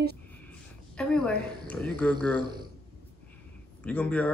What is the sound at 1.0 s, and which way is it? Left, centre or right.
A woman's voice, centre.